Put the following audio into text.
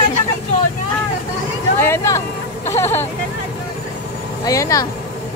Ayan na. Ayan na.